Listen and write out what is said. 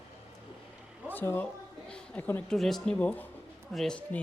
So এখন একটু rest নিব, রেস্ট নিয়ে।